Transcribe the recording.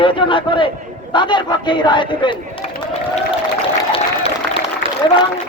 বিবেচনা করে তাদের পক্ষেই রায় দিবেন। এবং